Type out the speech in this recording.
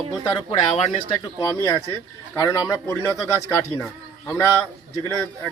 সভ্যতার উপর অ্যাওয়ারনেসটা একটু কমই আছে, কারণ আমরা পরিণত গাছ কাটি না। আমরা যেগুলো